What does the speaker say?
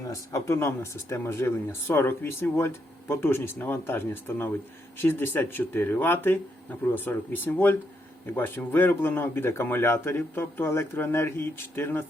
У нас автономна система живлення 48 вольт, потужність навантаження становить 64 Вт, напруга 48 вольт. Як бачимо, вироблено від акумуляторів, тобто електроенергії 14.